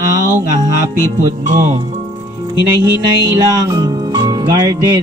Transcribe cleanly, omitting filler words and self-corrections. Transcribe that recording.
Nga happy pud mo. Hinay-hinay lang garden.